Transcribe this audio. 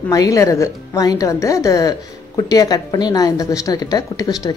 மயிலிறகு வாங்கிட்டு வந்து அதை குட்டியாக கட் பண்ணி நான் இந்த கிருஷ்ணர்கிட்ட, குட்டி கிருஷ்ணர்.